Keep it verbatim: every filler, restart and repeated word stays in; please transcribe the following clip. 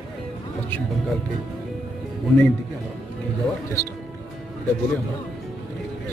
পশ্চিমবাঙ্গালকে উন্নয়ন দিকে আমরা নিয়ে যাওয়ার চেষ্টা করি। এটা বলে আমরা।